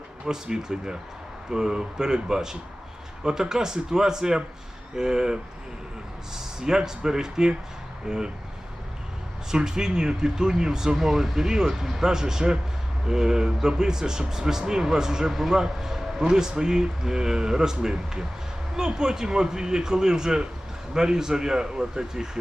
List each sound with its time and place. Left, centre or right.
0.3 s speech: centre
9.5 s a man's voice: centre
16.2 s speech: centre